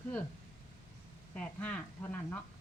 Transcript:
คือ 85 เท่านั้นเนาะ